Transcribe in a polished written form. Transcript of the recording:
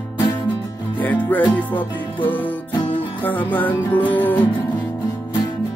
Get ready for people to come and blow.